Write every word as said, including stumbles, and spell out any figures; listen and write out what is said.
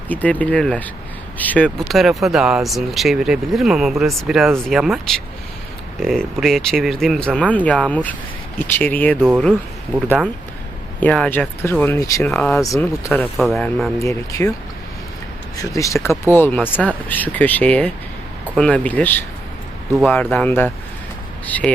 Gidebilirler. Şöyle bu tarafa da ağzını çevirebilirim ama burası biraz yamaç. Ee, buraya çevirdiğim zaman yağmur içeriye doğru buradan yağacaktır. Onun için ağzını bu tarafa vermem gerekiyor. Şurada işte kapı olmasa şu köşeye konabilir. Duvardan da şey.